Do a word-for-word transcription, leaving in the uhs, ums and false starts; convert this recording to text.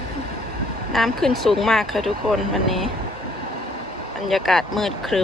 น้ำขึ้นสูงมากค่ะทุกคนวันนี้ บรรยากาศมืดครึ้ม